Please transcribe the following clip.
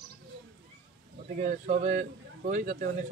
গতিকে চবে কৈ যাতে মানে।